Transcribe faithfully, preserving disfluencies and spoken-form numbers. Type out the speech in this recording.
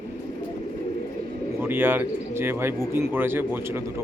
গড়িয়ার যে ভাই বুকিং করেছে বলছিল দুটো।